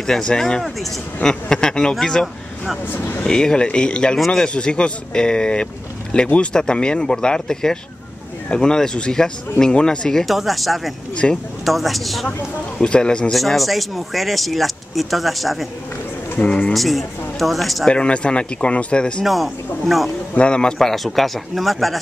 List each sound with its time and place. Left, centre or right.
0.0 s speech: centre
2.9 s speech: left
3.3 s speech: centre
10.2 s speech: centre
11.2 s speech: centre
11.6 s speech: centre
12.8 s speech: centre
13.3 s speech: centre
16.3 s speech: left
16.7 s speech: centre
17.8 s speech: left
19.2 s speech: centre
20.3 s speech: centre
20.9 s speech: centre